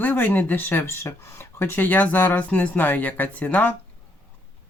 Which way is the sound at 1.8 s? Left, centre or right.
Left.